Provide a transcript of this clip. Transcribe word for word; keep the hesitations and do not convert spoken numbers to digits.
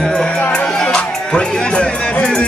Break it down.